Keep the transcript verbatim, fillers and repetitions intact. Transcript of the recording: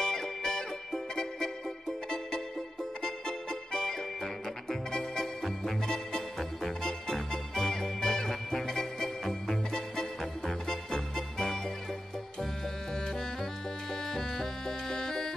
(no speech)